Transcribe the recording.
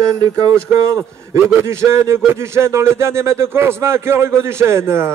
Lucas Hauchecorne, Hugo Duchesne, Hugo Duchesne dans les derniers mètres de course, vainqueur Hugo Duchesne.